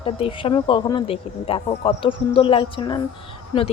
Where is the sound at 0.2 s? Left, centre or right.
Centre.